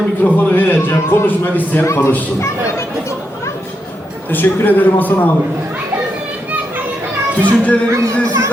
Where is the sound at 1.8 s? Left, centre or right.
Left.